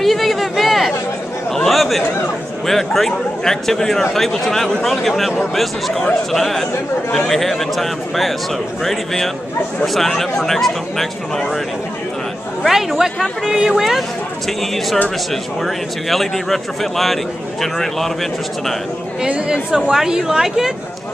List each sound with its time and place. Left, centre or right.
0.0 s a sound: centre
1.5 s chatter: centre
2.6 s speech: centre
12.6 s speech: centre
15.6 s speech: centre
19.2 s speech: right
19.7 s speech: centre